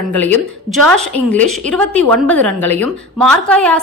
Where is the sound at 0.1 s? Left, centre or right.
Centre.